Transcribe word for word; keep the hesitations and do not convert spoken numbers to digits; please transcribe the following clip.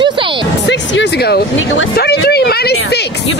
You saying? Six years ago. Nika, what's thirty-three minus six. You